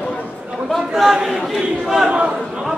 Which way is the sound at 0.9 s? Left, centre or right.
Centre.